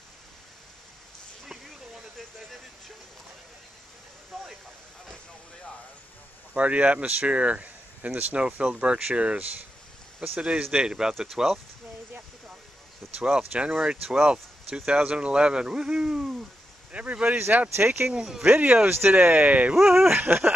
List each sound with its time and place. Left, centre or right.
4.3 s vehicle: centre
6.5 s speech: right
10.7 s speech: centre
11.1 s speech: centre
13.0 s a sound: centre
13.5 s speech: centre
16.9 s speech: right
17.7 s a sound: right
18.1 s speech: centre
18.5 s speech: right
18.9 s a sound: right
19.1 s speech: right
19.7 s speech: centre
20.1 s a sound: right